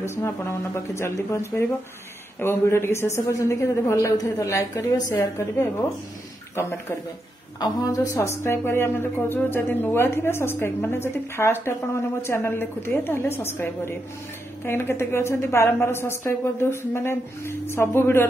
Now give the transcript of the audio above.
ଆପଣମାନଙ୍କ ପାଖେ ଜଲ୍ଦି ପହଞ୍ଚି ପାରିବ। ଏବଂ ଭିଡ଼ିଓ ଟିକେ ଶେଷ ପର୍ଯ୍ୟନ୍ତ ଦେଖିବେ, ଯଦି ଭଲ ଲାଗୁଥାଏ ତ ଲାଇକ୍ କରିବେ, ସେୟାର କରିବେ ଏବଂ କମେଣ୍ଟ କରିବେ। ଆଉ ହଁ, ଯୋଉ ସବସ୍କ୍ରାଇବ କରି ଆମେ ତ କହୁଛୁ, ଯଦି ନୂଆ ଥିବେ ସବସ୍କ୍ରାଇବ, ମାନେ ଯଦି ଫାଷ୍ଟ ଆପଣମାନେ ମୋ ଚ୍ୟାନେଲ ଦେଖୁଥିବେ ତାହେଲେ ସବସ୍କ୍ରାଇବ କରିବେ। କାହିଁକିନା କେତେ ଅଛନ୍ତି ବାରମ୍ବାର ସବସ୍କ୍ରାଇବ କରିଦଉ, ମାନେ ସବୁ ଭିଡ଼ିଓ।